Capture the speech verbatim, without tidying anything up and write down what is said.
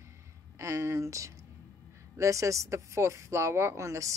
And this is the fourth flower on the